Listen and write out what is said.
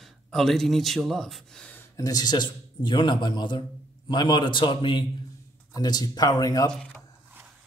Our Lady needs your love. And then she says, you're not my mother. My mother taught me. And then she's powering up.